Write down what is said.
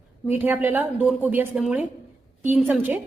मीठ हे आपल्याला 2 कोबी असल्यामुळे 3 चमचे.